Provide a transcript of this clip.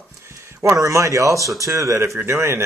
I want to remind you also, too, that if you're doing